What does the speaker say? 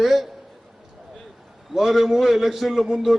వారేమో ఎలక్షన్ల ముందు.